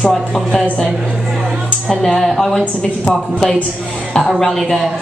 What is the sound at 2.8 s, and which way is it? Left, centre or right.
Speech, left.